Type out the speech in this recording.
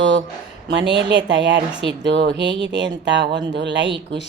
ಮನೆಯಲ್ಲೇ ತಯಾರಿಸಿದ್ದು ಹೇಗಿದೆ ಅಂತ ಒಂದು ಲೈಕು.